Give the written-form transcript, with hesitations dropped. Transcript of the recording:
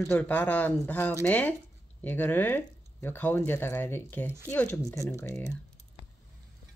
돌돌 말한 다음에 이거를 요 가운데다가 이렇게 끼워주면 되는 거예요.